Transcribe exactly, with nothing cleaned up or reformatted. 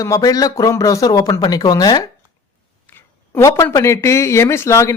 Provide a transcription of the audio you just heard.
மொபைலில் Chrome browser open பண்ணிக்கோங்க. Open பண்ணிட்டு எமிஸ் லாகின்.